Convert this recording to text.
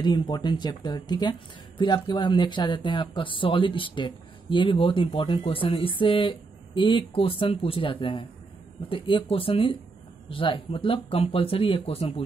Important chapter, ठीक है। फिर आपके बाद हम नेक्स्ट आ जाते हैं आपका सॉलिड स्टेट, ये भी बहुत इंपॉर्टेंट क्वेश्चन है। इससे एक क्वेश्चन पूछे जाते हैं, मतलब एक क्वेश्चन ही राइट, मतलब कंपलसरी एक क्वेश्चन पूछे।